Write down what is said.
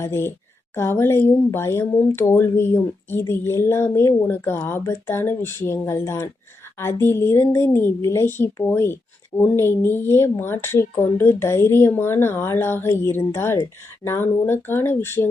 கவலையும் பயமும் தோல்வியும் இது எல்லாமே உனக்கு ஆபத்தான விஷயங்கள்தான். அதிலிருந்து நீ விலகி போய் உன்னை நீயே மாற்றிக்கொண்டு தைரியமான ஆளாக இருந்தால் நான் உனக்கான விஷயங்கள்.